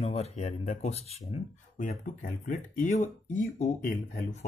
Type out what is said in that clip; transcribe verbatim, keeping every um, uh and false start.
Over here in the question, we have to calculate E O L value.